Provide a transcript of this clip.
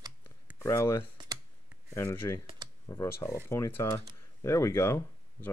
Growlithe, Energy, Reverse Holo Ponyta. There we go.